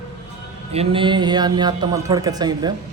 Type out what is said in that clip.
यांनी हे आणि आत्ता मला थोडक्यात सांगितलं.